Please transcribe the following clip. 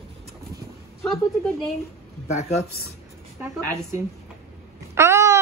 Chocolate's a good name. Backups. Backups. Addison. Oh!